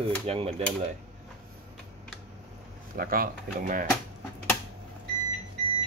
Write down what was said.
คือยังเหมือนเดิมเลย แล้วก็ปิดลงมา